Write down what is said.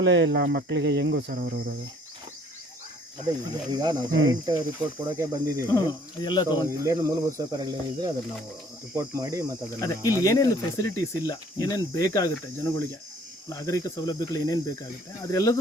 ಇಲ್ಲ ಮಕ್ಕಳಿಗೆ ಹೆಂಗು ಸರ್ ಅವರು ಓದೋದು? ಅದೇ ಈಗ ನಾವು ಜಾಯಿಂಟ್ ರಿಪೋರ್ಟ್ ಕೊಡೋಕೆ ಬಂದಿದ್ದೀವಿ. ಎಲ್ಲ ತಗೊಂಡು ಇಲ್ಲೇನು ಮೂಲಭೂತ ಸೌಕರ್ಯಗಳೇನಿದ್ರೆ ಅದನ್ನು ನಾವು ರಿಪೋರ್ಟ್ ಮಾಡಿ ಮತ್ತು ಅದನ್ನು ಅದೇ ಇಲ್ಲಿ ಏನೇನು ಫೆಸಿಲಿಟೀಸ್ ಇಲ್ಲ, ಏನೇನು ಬೇಕಾಗುತ್ತೆ ಜನಗಳಿಗೆ, ನಾಗರಿಕ ಸೌಲಭ್ಯಗಳು ಏನೇನು ಬೇಕಾಗುತ್ತೆ ಅದರೆಲ್ಲದೂ.